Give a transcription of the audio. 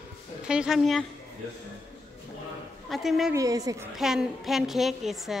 Can you come here? I think maybe it's a pancake is.